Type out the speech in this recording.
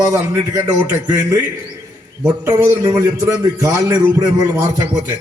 అన్నిటికంటే ఓట్లు ఎక్కువైంది. మొట్టమొదటి మిమ్మల్ని చెప్తున్నా, మీ కాలనీ రూపురేఖలు మార్చకపోతే.